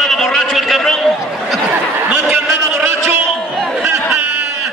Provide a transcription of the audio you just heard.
Borracho el cabrón. No que andaba borracho.